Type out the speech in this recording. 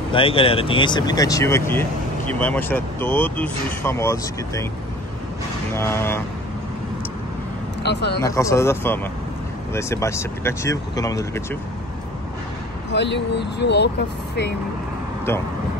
Daí, galera, tem esse aplicativo aqui que vai mostrar todos os famosos que tem na Calçada da Fama. Daí você baixa esse aplicativo. Qual que é o nome do aplicativo? Hollywood Walk of Fame. Então,